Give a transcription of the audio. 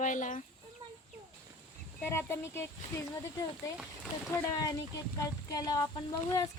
तर आता मी केक फ्रीजमध्ये ठेवते. तर थोड्या वेळाने केक कट केल्यावर आपण बघूयाच.